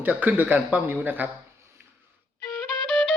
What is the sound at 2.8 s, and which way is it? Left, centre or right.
Music, left.